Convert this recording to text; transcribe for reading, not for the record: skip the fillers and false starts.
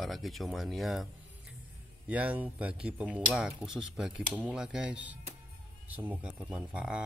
Para kicaumania yang bagi pemula, khusus bagi pemula guys. Semoga bermanfaat.